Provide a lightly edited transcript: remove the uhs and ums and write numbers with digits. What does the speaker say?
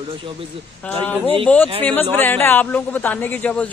Shop is हाँ, वो बहुत फेमस ब्रांड है, आप लोगों को बताने की जब।